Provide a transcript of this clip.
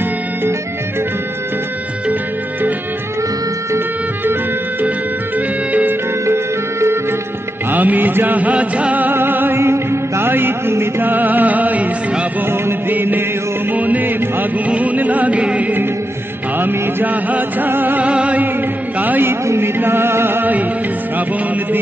আমি যাহা চাই তাই তুমি তাই, শ্রাবণ দিনে ও মনে ফাগুন লাগে। আমি যাহা চাই তাই তুমি তাই, শ্রাবণ।